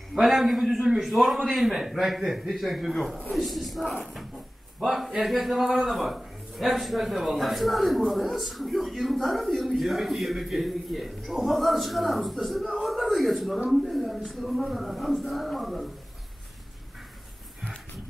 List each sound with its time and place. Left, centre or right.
0.1 s a man's voice: centre